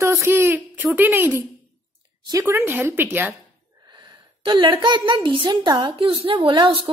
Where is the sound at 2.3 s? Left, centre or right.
Right.